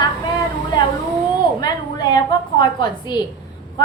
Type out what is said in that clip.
แม่รู้แล้วลูก แม่รู้แล้วก็คอยก่อนสิ